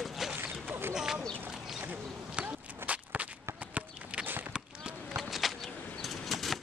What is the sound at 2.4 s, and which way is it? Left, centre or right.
Walk, right.